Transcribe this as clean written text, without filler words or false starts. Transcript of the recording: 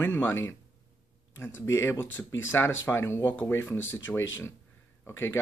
Win money and to be able to be satisfied and walk away from the situation. Okay,